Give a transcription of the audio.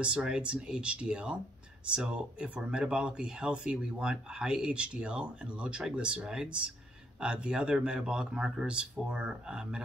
Triglycerides and HDL. So if we're metabolically healthy, we want high HDL and low triglycerides. The other metabolic markers for